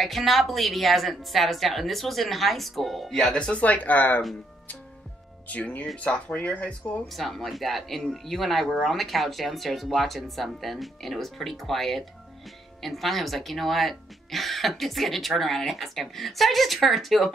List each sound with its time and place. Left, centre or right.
0.0 s speech: centre
3.5 s speech: left
5.5 s speech: left
7.1 s speech: centre